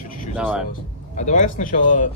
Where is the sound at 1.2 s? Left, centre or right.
Left.